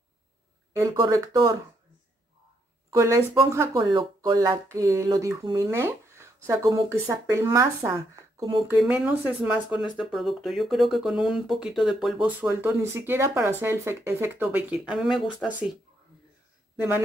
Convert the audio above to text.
El corrector, con la esponja con la que lo difuminé, o sea, como que se apelmaza, como que menos es más con este producto. Yo creo que con un poquito de polvo suelto, ni siquiera para hacer el efecto baking. A mí me gusta así, de manera.